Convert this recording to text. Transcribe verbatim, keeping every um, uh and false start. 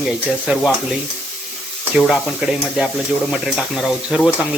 घ्यायचं सर्व आपले जेवढं आपण कढईमध्ये आपलं जेवढं मटेरियल टाकणार आहोत सर्व चांगलं.